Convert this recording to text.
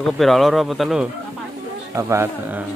Aku piro, loro apa telu? Papat. Heeh.